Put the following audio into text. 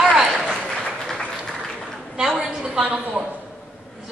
All right. Now we're into the final four.